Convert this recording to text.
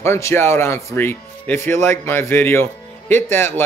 Punch you out on three. If you like my video, hit that like.